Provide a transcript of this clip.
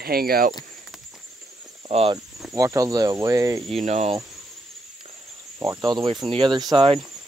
Hang out. Walked all the way, you know. Walked all the way from the other side.